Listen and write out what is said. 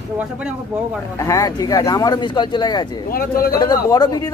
হ্যাঁ ঠিক আছে, আমারও মিস কল চলে গেছে। ওটা তো বড় ভিডিও।